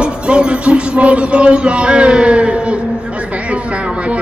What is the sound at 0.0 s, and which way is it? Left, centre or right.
Music, right.